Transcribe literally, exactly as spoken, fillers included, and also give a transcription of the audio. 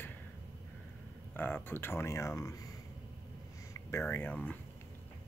uh, plutonium, barium.